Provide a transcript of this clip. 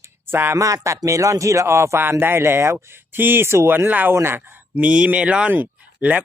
สามารถตัดเมลอนที่ละออฟาร์มได้แล้ว ที่สวนเราน่ะ มีเมลอนและ